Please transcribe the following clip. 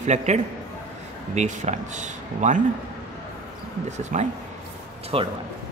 Reflected wavefronts. One, this is my third one.